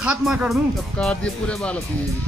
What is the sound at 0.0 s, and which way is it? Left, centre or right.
Speech, centre.